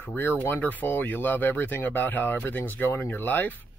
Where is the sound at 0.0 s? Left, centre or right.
Left.